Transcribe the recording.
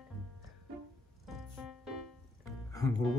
ゴロゴ。